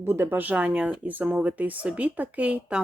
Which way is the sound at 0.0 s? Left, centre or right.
Right.